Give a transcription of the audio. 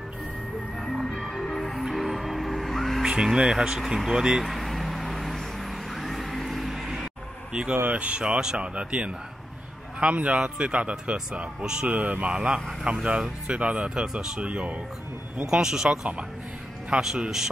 品类还是挺多的。一个小小的店呢，他们家最大的特色不是麻辣，他们家最大的特色是有不光是烧烤嘛，它是烧。